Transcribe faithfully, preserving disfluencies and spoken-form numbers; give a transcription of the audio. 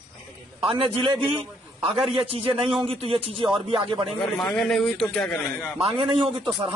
अन्य जिले भी अगर ये चीजें नहीं होंगी तो ये चीजें और भी आगे बढ़ेंगी। अगर मांगे नहीं हुई तो क्या करेंगे? मांगे नहीं होगी तो सर।